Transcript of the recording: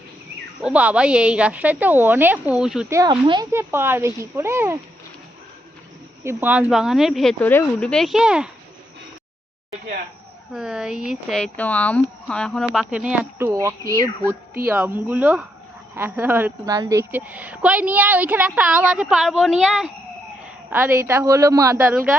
ও বাবা, এই গাছটায় তো অনেক উঁচুতে আম হয়েছে, পারবে কি করে? এই বাঁশ বাগানের ভেতরে উঠবে কে? এই সেই তো আম এখনো পাকে নেই, আর টকে ভর্তি আমগুলো। এখন আবার কুণাল দেখছে, কই নিয়ে আয়, ওইখানে একটা আম আছে, পারবো, নিয়ে আয়। আর এটা হলো মাদাল গাছ।